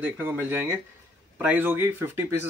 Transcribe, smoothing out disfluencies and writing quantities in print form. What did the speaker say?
देखने को मिल जाएंगे। प्राइस होगी 50 पीसेस।